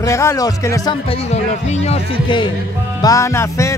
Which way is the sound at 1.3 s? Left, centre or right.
Left.